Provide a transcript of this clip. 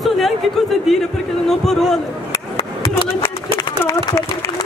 So neanche cosa dire perché non ho parole, però la gente scappa perché non